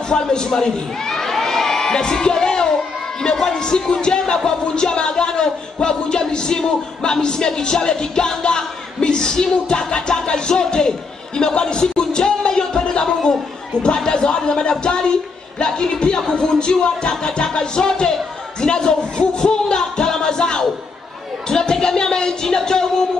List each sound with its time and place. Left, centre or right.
0.1 s crowd: centre
3.3 s speech: centre
11.3 s music: centre
13.8 s speech: centre